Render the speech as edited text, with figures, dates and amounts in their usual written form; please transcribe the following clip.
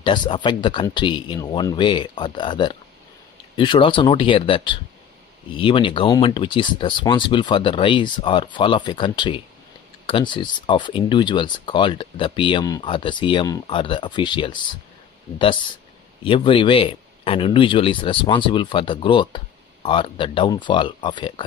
Does affect the country in one way or the other. You should also note here that even a government which is responsible for the rise or fall of a country consists of individuals called the PM or the CM or the officials. Thus, every way an individual is responsible for the growth or the downfall of a country.